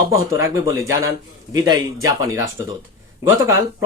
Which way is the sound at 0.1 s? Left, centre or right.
Centre.